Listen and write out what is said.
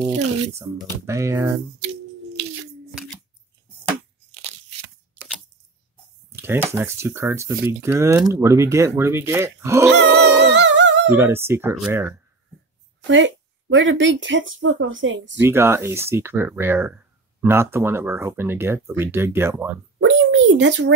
Could be something really bad. Okay, so next two cards could be good. What do we get? What do we get? We got a secret rare. Wait, where the big textbook of things? We got a secret rare. Not the one that we were hoping to get, but we did get one. What do you mean? That's rare.